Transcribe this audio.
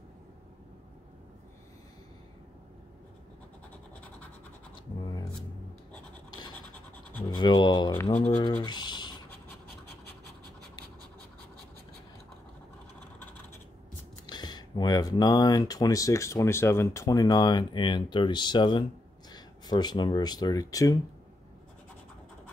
And reveal all our numbers. We have 9, 26, 27, 29, and 37. First number is 32.